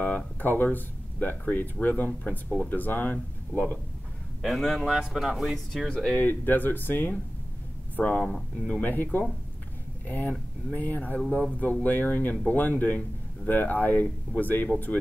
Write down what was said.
Colors that creates rhythm, principle of design. Love it. And then last but not least, here's a desert scene from New Mexico. And man, I love the layering and blending that I was able to